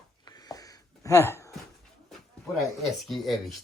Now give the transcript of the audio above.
Heh. Burası eski ev işte.